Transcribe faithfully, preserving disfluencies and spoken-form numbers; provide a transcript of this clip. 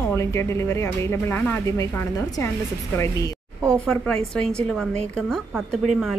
All India delivery available ആണ്. ആദ്യമായി കാണുന്നവർ ചാനൽ സബ്സ്ക്രൈബ് ചെയ്യുക. ഓഫർ പ്രൈസ് റേഞ്ചിൽ വന്നേക്കുന്ന പത്ത് പിടി മാല.